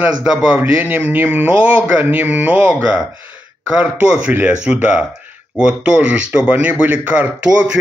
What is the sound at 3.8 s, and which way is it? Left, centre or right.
Speech, centre.